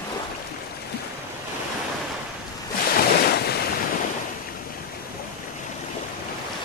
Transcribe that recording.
(no speech)